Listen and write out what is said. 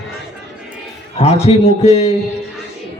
হাসি মুখে।